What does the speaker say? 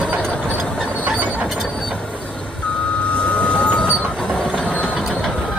(no speech)